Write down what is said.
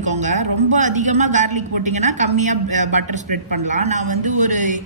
ரொம்ப அதிகமாக கார்லிக் போட்டிங்கன்னா கம்மியாக பட்டர் ஸ்ப்ரெட் பண்ணலாம். நான் வந்து ஒரு